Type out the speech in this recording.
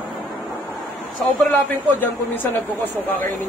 Sa overlapping po, dyan po minsan nagkukos yung kakainin.